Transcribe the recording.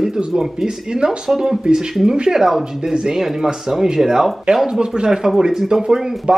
Do One Piece, e não só do One Piece, acho que no geral, de desenho, animação em geral, é um dos meus personagens favoritos, então foi um